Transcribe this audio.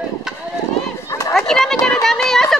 諦めたらダメよ。